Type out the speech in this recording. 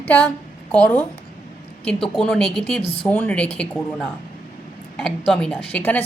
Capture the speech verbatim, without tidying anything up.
এটা করো, কিন্তু কোনো নেগেটিভ জোন রেখে করো না, একদমই না। সেখানে।